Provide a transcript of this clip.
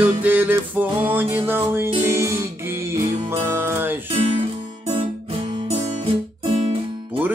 Telefone, não me ligue mais. Por